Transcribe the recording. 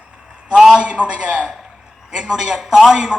தாயினுடைய, என்னுடைய தாயினுடைய.